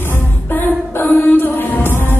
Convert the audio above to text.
Bandura.